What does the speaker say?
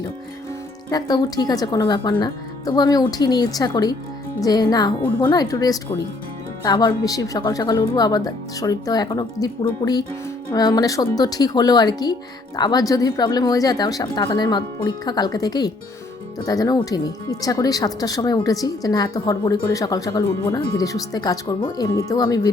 দেখ তবু ঠিক আছে, কোনো ব্যাপার না। তবু আমি উঠিনি, ইচ্ছা করি যে না উঠবো না, একটু রেস্ট করি। তা আবার বেশি সকাল সকাল উঠবো, আবার শরীর তো এখনও অবধি পুরোপুরি মানে সদ্য ঠিক হলো আর কি, তা আবার যদি প্রবলেম হয়ে যায় তারপর তাতানের পরীক্ষা কালকে থেকেই, তো তাই জন্য উঠিনি। ইচ্ছা করেই 7টার সময় উঠেছি যে না এত হড়বড়ি করে সকাল সকাল উঠবো না, ধীরে সুস্থে কাজ করবো। এমনিতেও আমি।